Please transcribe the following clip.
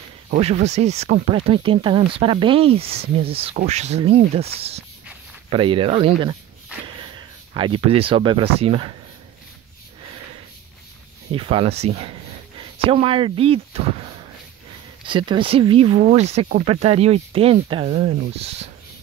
Hoje vocês completam 80 anos. Parabéns, minhas escolchas lindas. Pra ele era linda, né? Aí depois ele sobe pra cima e fala assim: seu maldito, se você tivesse vivo hoje, você completaria 80 anos.